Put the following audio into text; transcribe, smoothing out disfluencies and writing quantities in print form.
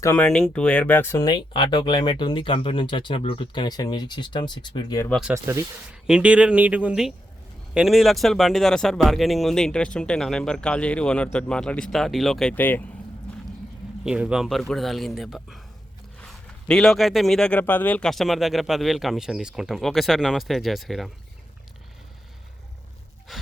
Commanding, two air bags ఉన్నాయి, auto climate ఉంది, company నుంచి వచ్చిన Bluetooth connection, music system, 6 speed gear box వస్తుంది. ఇంటీరియర్ నీట్గా ఉంది. 8 లక్షలు బండి ధర సార్, బార్గెనింగ్ ఉంది. ఇంట్రెస్ట్ ఉంటే నా నెంబర్ కాల్ చేయరు, ఓనర్ తోటి మాట్లాడిస్తా. డీలోకి అయితే ఈ బంపర్ కూడా తగిలింది దెబ్బ. డీలోకి అయితే మీ దగ్గర 10,000, కస్టమర్ దగ్గర 10,000 కమిషన్ తీసుకుంటాం. ఓకే సార్, నమస్తే, జై శ్రీరామ్.